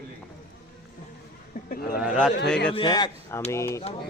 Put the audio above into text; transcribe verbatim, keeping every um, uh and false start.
রাত হয়ে গেছে, আমি।